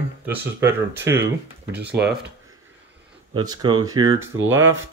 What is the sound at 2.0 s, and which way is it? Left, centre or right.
Speech, right.